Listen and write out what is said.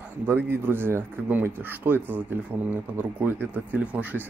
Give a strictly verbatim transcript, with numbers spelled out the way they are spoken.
Дорогие друзья, как думаете, что это за телефон у меня под рукой? Это телефон.